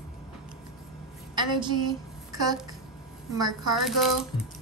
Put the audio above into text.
Energy, Cook, Magcargo.